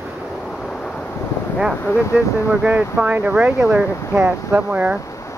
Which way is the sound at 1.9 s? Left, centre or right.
Left.